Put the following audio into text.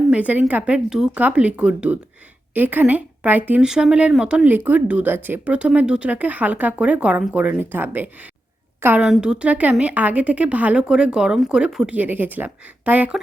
Measuring কাপের 2 cup liquid দুধ। এখানে প্রায় 300 ml এর মতন লিকুইড দুধ আছে। প্রথমে দুধটাকে হালকা করে গরম করে নিতে হবে, কারণ দুধটাকে আমি আগে থেকে ভালো করে গরম করে ফুটিয়ে রেখেছিলাম, তাই এখন।